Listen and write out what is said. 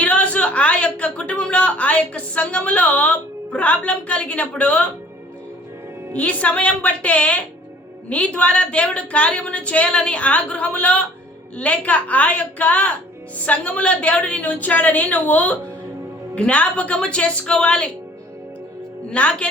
ఈరోజు ఆ యొక్క కుటుంబంలో, ఆ యొక్క సంఘములో ప్రాబ్లం కలిగినప్పుడు ఈ సమయం బట్టే నీ ద్వారా దేవుడు కార్యమును చేయాలని ఆ గృహములో లేక ఆ యొక్క సంఘములో దేవుడు నిన్ను ఉంచాడని నువ్వు జ్ఞాపకము చేసుకోవాలి. నాకే.